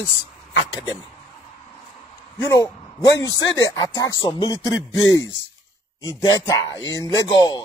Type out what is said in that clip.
Academy. You know, when you say they attack some military base in Delta, in Lagos,